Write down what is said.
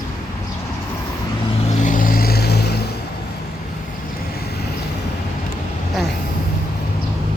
อ่ะ